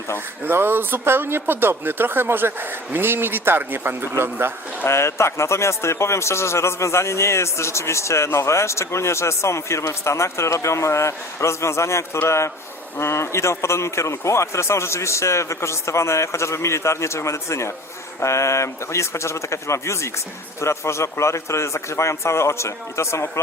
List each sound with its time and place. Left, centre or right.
0.4 s speech: right
4.9 s a man's voice: left